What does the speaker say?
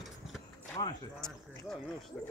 12-6. Da, Miloš.